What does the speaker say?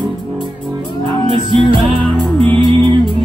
I miss you out here.